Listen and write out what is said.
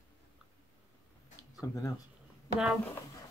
Something else. No.